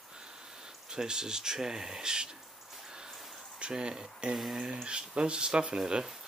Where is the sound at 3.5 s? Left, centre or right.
Right.